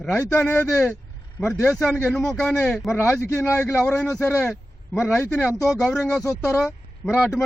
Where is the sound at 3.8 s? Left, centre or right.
Centre.